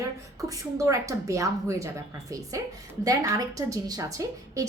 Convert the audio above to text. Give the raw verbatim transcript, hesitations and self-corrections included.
খুব সুন্দর একটা ব্যায়াম হয়ে যাবে আপনার ফেসের। দেন আরেকটা জিনিস আছে, এই।